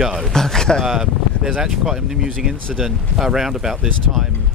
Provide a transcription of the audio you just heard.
Go. Okay. There's actually quite an amusing incident around about this time.